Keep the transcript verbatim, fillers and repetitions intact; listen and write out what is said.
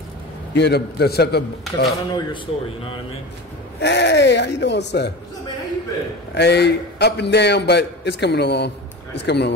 Yeah, the the setup. Because uh, I don't know your story, you know what I mean? Hey, how you doing, sir? What's up, man? How you been? Hey, up and down, but it's coming along. It's coming along.